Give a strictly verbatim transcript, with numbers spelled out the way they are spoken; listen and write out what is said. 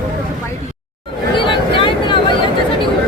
मुलीला न्याय मिळावा याच्यासाठी.